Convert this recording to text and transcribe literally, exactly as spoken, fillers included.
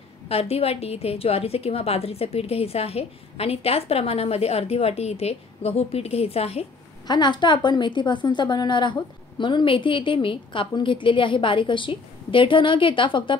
अर्धी वाटी इथे ज्वारीचं किंवा बाजरीचं पीठ घ्यायचं आहे आणि त्याच प्रमाणामध्ये अर्धी वाटी इथे गहू पीठ घ्यायचं आहे. हा नाश्ता आपण मेथीपासूनचा बनवणार आहोत, म्हणून मेथी इथे मी कापून घेतलेली आहे बारीक अशी, देठ न घेता फक्त.